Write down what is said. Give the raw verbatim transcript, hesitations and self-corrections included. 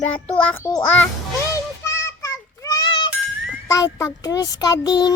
Brato ako ah. Tingsa tag tres. Patay tag tres ka din.